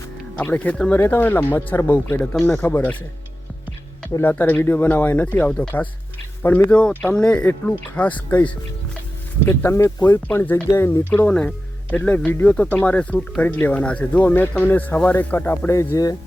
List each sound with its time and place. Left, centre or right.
0.5 s speech: left
0.9 s speech: left
4.2 s speech: left
9.6 s speech: left
10.0 s speech: left
10.5 s speech: left
11.3 s speech: centre
15.9 s speech: left